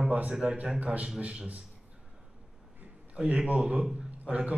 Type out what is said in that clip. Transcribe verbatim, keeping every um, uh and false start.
Bahsederken karşılaşırız. Eyüboğlu, Arakan.